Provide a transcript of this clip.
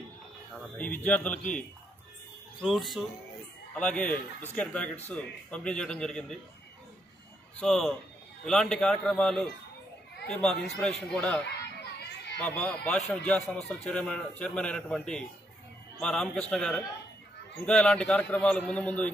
ఈ విద్యార్థులకి ఫ్రూట్స్ అలాగే బిస్కెట్ ప్యాకెట్స్ పంపిణీ చేయడం జరిగింది. సో ఇలాంటి కార్యక్రమాలు మాకు ఇన్స్పిరేషన్ కూడా మా భాష్యం విద్యా సంస్థల చైర్మన్ అయినటువంటి మా రామకృష్ణ గారు. ఇంకా ఇలాంటి కార్యక్రమాలు ముందు ముందు.